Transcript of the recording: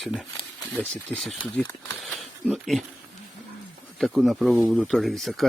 10 тисяч тут є. Ну і таку на пробу буду теж відсакати.